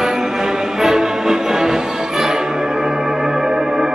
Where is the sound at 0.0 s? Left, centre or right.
Centre.